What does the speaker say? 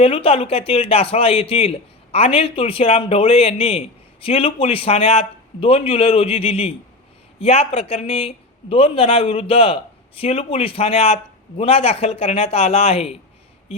सेलू तालुक्यातील डासाळा येथील अनिल तुळशीराम ढवळे यांनी सेलू पोलीस ठाण्यात 2 जुलै रोजी दिली. या प्रकरणी दोन जणांविरुद्ध सेलू पोलीस ठाण्यात गुन्हा दाखल करण्यात आला आहे.